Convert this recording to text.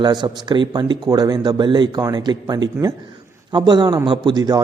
Subscribe பண்ணி கூடவே இந்த பெல் ஐக்கானை கிளிக் பண்ணிக்கோங்க. அப்போ தான் நம்ம புதிதாக.